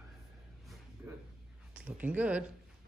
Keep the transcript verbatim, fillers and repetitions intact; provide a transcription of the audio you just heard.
Good. It's looking good.